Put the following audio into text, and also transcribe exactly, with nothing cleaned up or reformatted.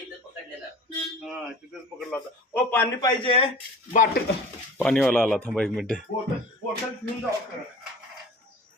हा, तिथेच पकडला होता. ओ, पाणी पाहिजे बाट. पाणीवाला आला, थांबा एक मिनिट. बोटल बोटल घेऊन जाऊ खरं.